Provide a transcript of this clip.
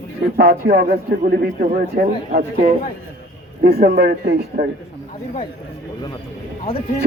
সেই 5ই অগস্টে গুলিবিদ্ধ হয়েছেন, আজকে ডিসেম্বরের 23 তারিখ।